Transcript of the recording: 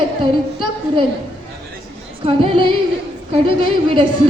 தரித்த குரல். கடலை கடுகை விட.